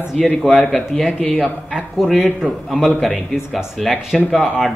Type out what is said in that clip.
ये रिक्वायर करती है कि आप एक्यूरेट अमल करें किसका, सिलेक्शन का और।